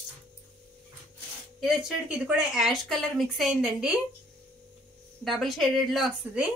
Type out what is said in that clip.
ఇది వచ్చేటికి ఇది కూడా ash colour mix అయిందండి, డబుల్ షేడెడ్ లో వస్తుంది.